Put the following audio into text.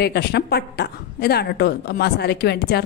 കഷ്ണം പട്ട. ഇതാണ് കേട്ടോ മസാലയ്ക്ക് വേണ്ടി ചേർത്ത്.